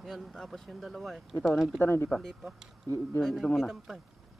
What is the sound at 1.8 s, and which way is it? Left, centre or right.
Speech, left.